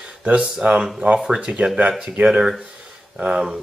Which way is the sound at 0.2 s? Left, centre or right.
Centre.